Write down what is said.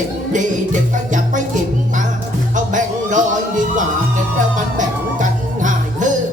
20ก็อย่าไปหยิบมา เอาแบ่งร้อยดีกว่าแต่แล้วมันแบ่งกันง่ายเฮ้อ